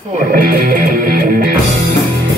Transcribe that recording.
Four.